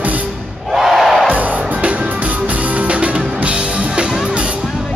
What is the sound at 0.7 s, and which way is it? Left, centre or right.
Crowd, centre.